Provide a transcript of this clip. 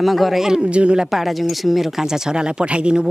गएर जुनुलाई पाडा जुङ्गे मेरो कान्छा छोरालाई पठाइदिनु।